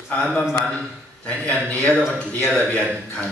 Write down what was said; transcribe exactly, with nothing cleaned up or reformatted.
Armer Mann dein Ernährer und Lehrer werden kann.